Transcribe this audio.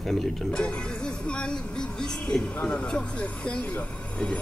ফ্যামিলির জন্য। This is my biscuit, chocolate, candy. এই যে।